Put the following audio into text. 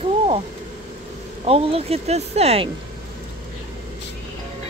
Cool. Oh, look at this thing.